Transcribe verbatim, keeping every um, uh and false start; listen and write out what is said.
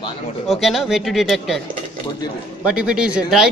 Okay, now wet detected. But if it is dry.